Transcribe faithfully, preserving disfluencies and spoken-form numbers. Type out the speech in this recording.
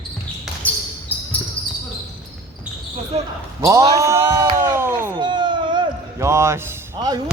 와! 야, 씨. 아, 요거.